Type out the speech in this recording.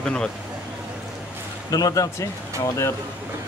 ধন্যবাদ। ধন্যবাদ জানাচ্ছি আমাদের।